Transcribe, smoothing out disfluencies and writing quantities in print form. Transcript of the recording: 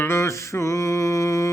Shu.